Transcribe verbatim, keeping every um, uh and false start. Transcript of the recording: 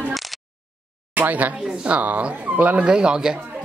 Quay hả? Ờ, lên ghế ngồi kìa.